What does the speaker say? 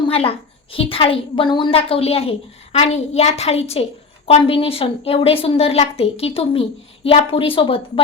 तुम्हाला ही थाळी बनवून दाखवली आहे आणि या थाळीचे कॉम्बिनेशन एवढे सुंदर लागते की तुम्ही या पुरीसोबत.